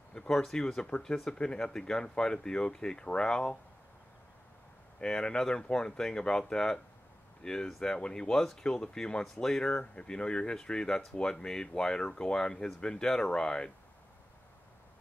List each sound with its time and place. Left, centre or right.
0.1 s speech: centre
5.0 s speech: centre
9.6 s speech: centre